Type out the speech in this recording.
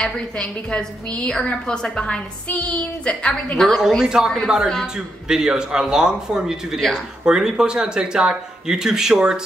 Everything, because we are gonna post like behind the scenes and everything. We're only talking about our YouTube videos, our long form YouTube videos. Yeah. We're gonna be posting on TikTok, YouTube Shorts.